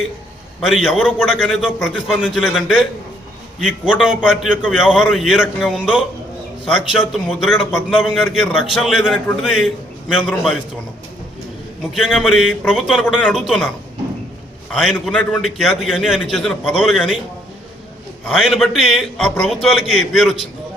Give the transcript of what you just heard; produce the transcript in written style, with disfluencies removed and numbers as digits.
మరి ఎవరు కూడా కనీసం ప్రతిస్పందించలేదంటే ఈ కూటమి పార్టీ యొక్క వ్యవహారం ఏ రకంగా ఉందో సాక్షాత్తు ముద్రగడ పద్మనాభం గారికి రక్షణ లేదనేటువంటిది మేమందరం భావిస్తూ ఉన్నాం. ముఖ్యంగా మరి ప్రభుత్వాన్ని కూడా నేను అడుగుతున్నాను, ఆయనకున్నటువంటి ఖ్యాతి కానీ ఆయన చేసిన పదవులు కానీ ఆయన బట్టి ఆ ప్రభుత్వాలకి పేరు వచ్చింది.